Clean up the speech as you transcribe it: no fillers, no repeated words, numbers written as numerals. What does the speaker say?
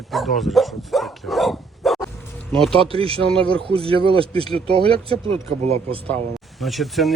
Підозри, що це таке. Ну, та тріщина наверху з'явилась після того, як ця плитка була поставлена. Значить, це не